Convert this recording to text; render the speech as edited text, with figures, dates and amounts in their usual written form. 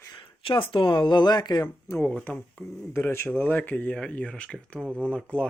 Часто лелеки, о, там, до речі, лелеки є іграшки, то вона класна.